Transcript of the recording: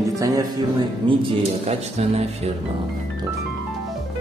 Кондиционер фирмы Midea, качественная фирма тоже.